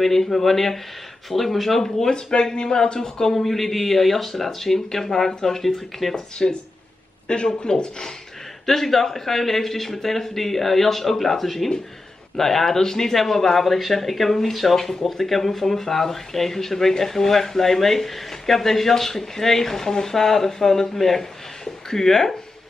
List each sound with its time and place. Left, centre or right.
0.0 s speech: centre
2.0 s speech: left; by 4.7 s centre
4.7 s speech: centre
6.1 s speech: left
8.6 s speech: centre